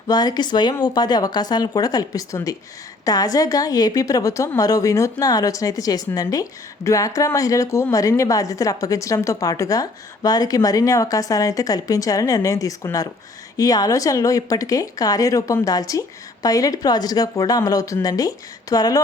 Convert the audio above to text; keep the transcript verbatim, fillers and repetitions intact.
వారికి స్వయం ఉపాధి అవకాశాలను కూడా కల్పిస్తుంది. తాజాగా ఏపీ ప్రభుత్వం మరో వినూత్న ఆలోచన అయితే చేసిందండి. డ్వాక్రా మహిళలకు మరిన్ని బాధ్యతలు అప్పగించడంతో పాటుగా వారికి మరిన్ని అవకాశాలను అయితే కల్పించాలని నిర్ణయం తీసుకున్నారు. ఈ ఆలోచనలో ఇప్పటికే కార్యరూపం దాల్చి పైలట్ ప్రాజెక్టుగా కూడా అమలవుతుందండి. త్వరలో.